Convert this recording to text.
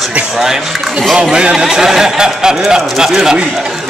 Brian? Oh, man, that's right. Yeah, we did. We.